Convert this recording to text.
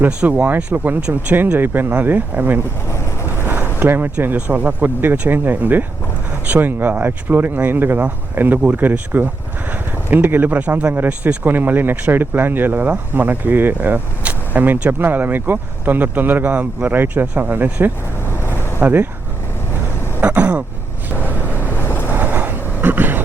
Plus వాయిస్లో కొంచెం change అయిపోయింది నాది. I mean climate changes వల్ల కొద్దిగా చేంజ్ అయింది. సో ఇంకా ఎక్స్ప్లోరింగ్ అయింది కదా, ఎందుకు ఊరికే రిస్క్. ఇంటికి వెళ్ళి ప్రశాంతంగా రెస్ట్ తీసుకొని మళ్ళీ next ride plan చేయాలి కదా మనకి. I mean చెప్పినా కదా మీకు తొందర తొందరగా రైడ్ చేస్తాను అనేసి. అది.